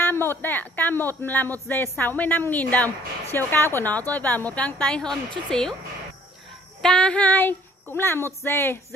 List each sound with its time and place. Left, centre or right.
0.1 s a man's voice: left; by 5.8 s centre
6.8 s a man's voice: centre; by 8.7 s left